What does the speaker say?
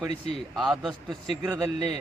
ಪಡಿಸಿ ಆದಷ್ಟು ಶೀಘ್ರದಲ್ಲೇ.